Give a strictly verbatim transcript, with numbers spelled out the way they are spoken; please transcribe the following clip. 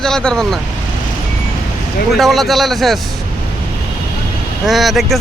চালাতে পারবেন না, উল্টা পাল্টা চালালে শেষ। হ্যাঁ, দেখতেছেন।